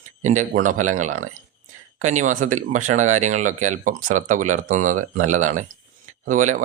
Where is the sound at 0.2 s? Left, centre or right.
Right.